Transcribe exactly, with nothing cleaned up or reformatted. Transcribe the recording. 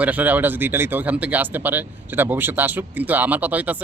সরে ওইটা যদি ইটালিতে ওইখান থেকে আসতে পারে, সেটা ভবিষ্যতে আসুক। কিন্তু আমার কথা হইতাছে।